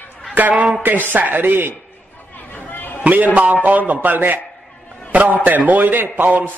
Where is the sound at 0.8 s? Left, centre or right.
Right.